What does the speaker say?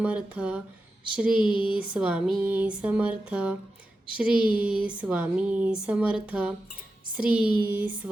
Samarth, Shri Swami Samarth, Shri Swami Samarth, Shri.